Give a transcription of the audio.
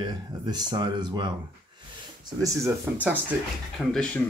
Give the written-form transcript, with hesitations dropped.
At this side as well. So this is a fantastic condition.